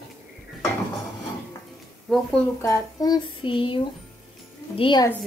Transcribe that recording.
Vou colocar um fio de azeite.